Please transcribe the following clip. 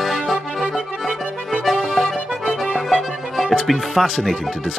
It's been fascinating to discover.